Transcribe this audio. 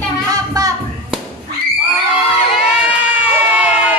Pop, pop.